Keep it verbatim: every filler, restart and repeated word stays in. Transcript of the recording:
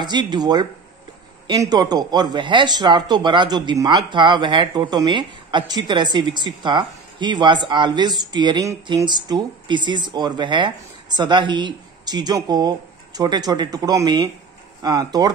Developed in Toto, और वह शरारतों भरा जो दिमाग था वह टोटो में अच्छी तरह से विकसित था। He was always tearing things to pieces, और वह सदा ही चीजों को छोटे छोटे टुकड़ों में तोड़।